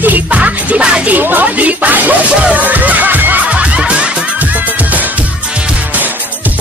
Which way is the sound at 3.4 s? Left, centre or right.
Right.